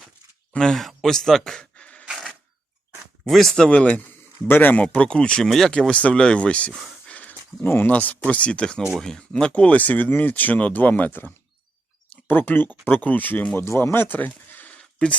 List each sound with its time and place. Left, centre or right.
0.6 s a sound: centre
3.2 s speech: centre
3.7 s speech: left
4.4 s speech: left
4.8 s speech: centre
5.5 s speech: centre
5.7 s speech: centre
12.3 s speech: left
13.6 s speech: left
14.7 s a sound: centre